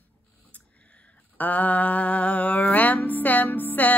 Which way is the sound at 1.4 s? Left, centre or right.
Left.